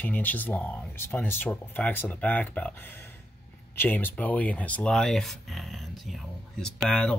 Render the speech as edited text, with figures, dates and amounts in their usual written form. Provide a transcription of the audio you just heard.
Inches long. There's fun historical facts on the back about James Bowie and his life and, you know, his battle.